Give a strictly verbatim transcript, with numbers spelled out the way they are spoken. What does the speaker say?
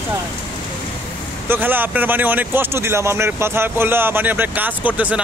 তো খালা আপনার মানে অনেক কষ্ট দিলাম, আপনার কথা বললা মানে আপনার কাজ করতেছেন।